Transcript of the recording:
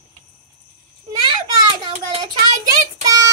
Now, guys, I'm gonna try this bag.